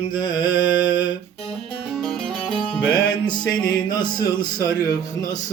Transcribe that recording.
Ben seni nasıl sarıp nasıl